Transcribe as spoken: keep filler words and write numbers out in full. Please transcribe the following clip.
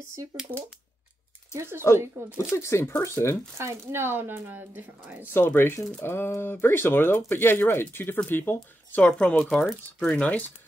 It's super cool. Yours is Oh, really cool too. Looks like the same person. Kind no, no, no, different eyes. Celebration. Uh, very similar though. But yeah, you're right. Two different people. So our promo cards, very nice.